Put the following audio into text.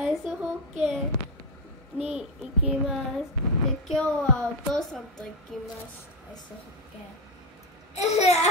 アイスホッケーに行きます。で、今日はお父さんと行きます。アイスホッケー。